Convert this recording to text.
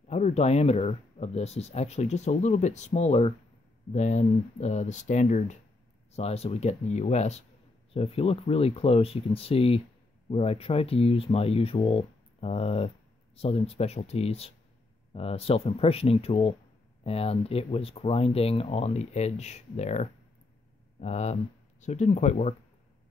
Outer diameter of this is actually just a little bit smaller than the standard size that we get in the US. So if you look really close, you can see where I tried to use my usual Southern Specialties self-impressioning tool, and it was grinding on the edge there. So it didn't quite work.